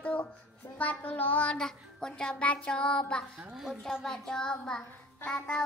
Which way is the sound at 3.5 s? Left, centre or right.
Centre.